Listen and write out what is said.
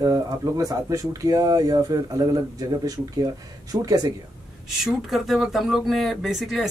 आप लोग ने साथ में शूट किया या फिर अलग अलग जगह पे शूट किया? शूट कैसे किया? शूट करते वक्त हम लोग ने बेसिकली।